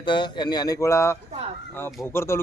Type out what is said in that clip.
यांनी अनेक वेळा भोकर तालुक्यात.